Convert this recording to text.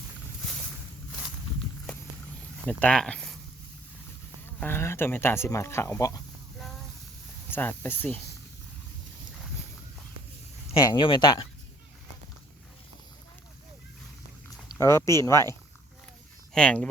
แม่ตา ป๊าดโธ่ แม่ตาสิมัดข้าวบ่ จัดไปสิ แห้งอยู่แม่ตา เออ ປີ້นไว้ แห้งอยู่